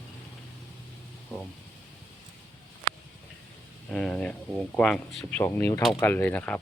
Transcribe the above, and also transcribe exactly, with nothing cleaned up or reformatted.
ผม เออเนี่ยวงกว้าง สิบสอง นิ้วเท่ากันเลยนะครับ